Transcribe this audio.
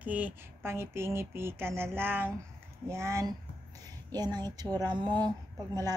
Pangiti-ngiti ka na lang. Yan. Yan ang itsura mo pag malapit.